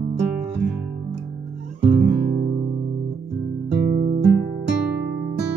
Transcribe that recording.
(no speech)